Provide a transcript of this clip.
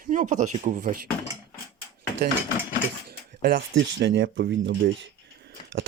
Nie opłaca się kupować. Ten jest elastyczny, nie? Powinno być. A